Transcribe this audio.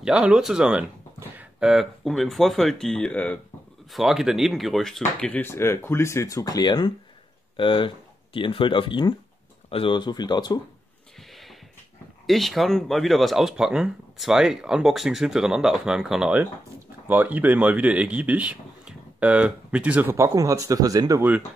Ja, hallo zusammen. Um im Vorfeld die Frage der Nebengeräuschkulisse zu klären, die entfällt auf ihn. Also so viel dazu. Ich kann mal wieder was auspacken. Zwei Unboxings hintereinander auf meinem Kanal. War eBay mal wieder ergiebig. Mit dieser Verpackung hat's der Versender wohl